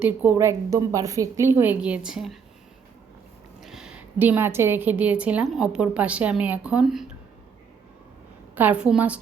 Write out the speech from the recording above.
কৌড়া একদম পারফেক্টলি হয়ে গিয়েছে। ডিম আঁচে রেখে দিয়েছিলাম। অপর পাশে আমি এখন কার্ফু মাছ।